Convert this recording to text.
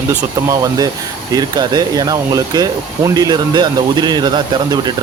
வந்து சுத்தமாக வந்து இருக்காது. ஏன்னா உங்களுக்கு பூண்டியிலிருந்து அந்த உதிரி நீரை தான் திறந்து விட்டுட்டு.